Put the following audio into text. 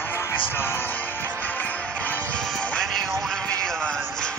Movie star. When you gonna realize?